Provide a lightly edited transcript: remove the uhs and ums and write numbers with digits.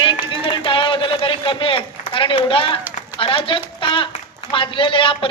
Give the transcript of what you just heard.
किती जरी टाळ्या वाजवल्या तरी कमी आहे, कारण एवढा अराजकता माजलेल्या या.